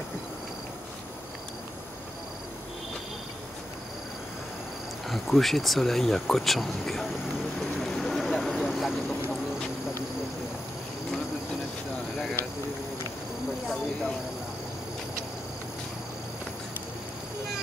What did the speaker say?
Un coucher de soleil à Koh Chang. Buona continuazione, ragazzi.